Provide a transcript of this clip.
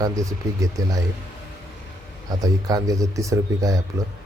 कांद्याचं पीक घेतलेलं आहे. आता हे कांद्याचं तिसरं पीक आहे आपलं.